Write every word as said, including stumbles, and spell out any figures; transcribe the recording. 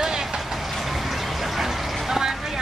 ประมาณก็